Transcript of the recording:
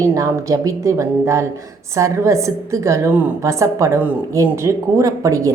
நாம் ஜபித்து வந்தால் சர்வ சித்துகளும் வசப்படும் என்று கூறப்படுகிறது.